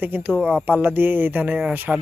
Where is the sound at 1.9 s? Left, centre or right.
Centre.